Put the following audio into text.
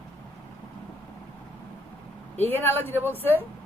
এখানে আল্লাহ যেটা বলছে।